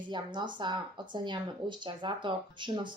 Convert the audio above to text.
Z jam nosa, oceniamy ujścia zatok przynosowych.